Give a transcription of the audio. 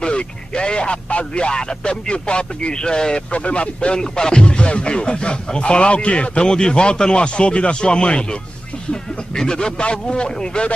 Break. E aí, rapaziada, estamos de volta aqui, já é programa Pânico para todo o Brasil. Vou falar o quê? Tamo de volta no açougue da sua mãe. Entendeu? Tava um verdadeiro.